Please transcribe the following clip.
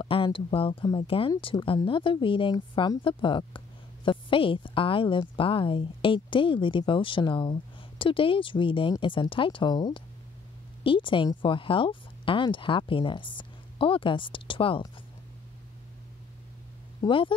And welcome again to another reading from the book, The Faith I Live By, a daily devotional. Today's reading is entitled, Eating for Health and Happiness, August 12th. Whether